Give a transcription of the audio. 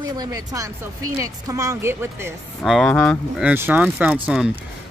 Limited time, so Phoenix, come on, get with this. Uh-huh. And Sean found some.